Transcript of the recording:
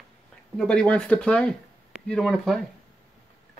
Nobody wants to play. You don't want to play.